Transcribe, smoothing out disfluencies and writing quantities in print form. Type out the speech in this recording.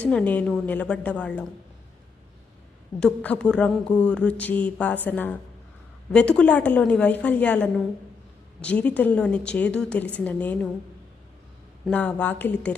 నేను నిలబడ్డవాళ్ళం. దుఃఖపు రంగు, రుచి, వాసన, వెతుకులాటలోని వైఫల్యాలను, జీవితంలోని చేదు తెలిసిన నేను నా వాకిలి.